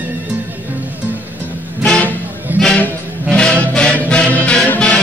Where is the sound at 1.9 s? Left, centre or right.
Centre.